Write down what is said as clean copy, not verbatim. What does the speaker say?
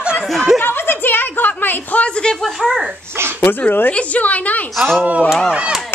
That was the day I got my positive with her. Was it really? It's July 9th. Oh, wow.